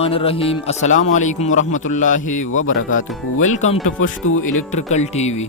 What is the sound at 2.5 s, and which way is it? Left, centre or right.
Speech, left.